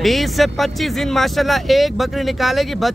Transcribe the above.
20 से 25 दिन माशाल्लाह एक बकरी निकालेगी।